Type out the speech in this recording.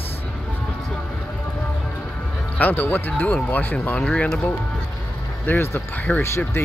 I don't know what to do in washing laundry on the boat. There's the pirate ship.